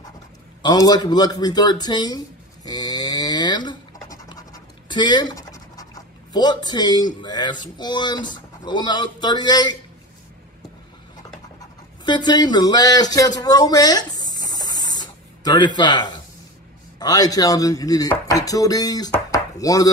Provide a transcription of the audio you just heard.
Unlucky, but lucky for me, 13. And 10, 14, last ones, rolling out 38. 15, the last chance of romance. 35. All right, Challenger, you need to hit two of these, one of the